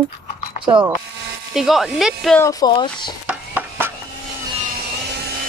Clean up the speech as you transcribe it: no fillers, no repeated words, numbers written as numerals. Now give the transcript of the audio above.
Så det går lidt bedre for os.